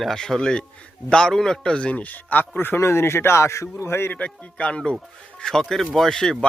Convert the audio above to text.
আসলে দারুণ একটা জিনিস, আকর্ষণীয় জিনিস এটা। আশিবুর ভাইয়ের এটা কি কাণ্ড, শখের বয়সে।